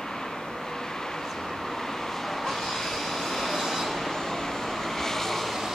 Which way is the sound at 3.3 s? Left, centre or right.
Centre.